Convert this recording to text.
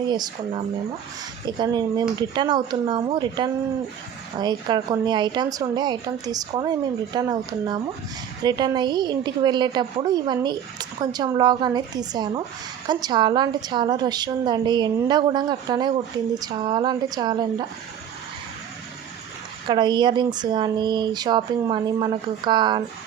చేసుకున్నాము మేము. ఇక మేము రిటర్న్ అవుతున్నాము. రిటర్న్ ఇక్కడ కొన్ని ఐటమ్స్ ఉండే, ఐటమ్ తీసుకొని మేము రిటర్న్ అవుతున్నాము. రిటర్న్ అయ్యి ఇంటికి వెళ్ళేటప్పుడు ఇవన్నీ కొంచెం వ్లాగ్ అనేది తీసాను. కానీ చాలా అంటే చాలా రష్ ఉందండి. ఎండ కూడా అట్లనే కొట్టింది, చాలా అంటే చాలా ఎండ. ఇక్కడ ఇయర్ రింగ్స్ కానీ షాపింగ్ మనీ మనకు.